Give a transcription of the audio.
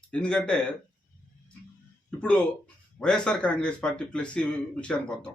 ఎందుకంటే ఇప్పుడు YSR Congress party flexi విషయానికి వద్దాం.